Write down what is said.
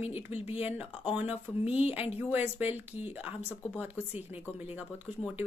It will be an honor for me and you as well कि हम सबको बहुत कुछ सीखने को मिलेगा, बहुत कुछ मोटिवेट।